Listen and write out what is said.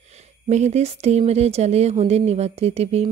මෙහිදී ස්ටීමරයේ ජලය හොඳින් ඉවත් වී තිබීම.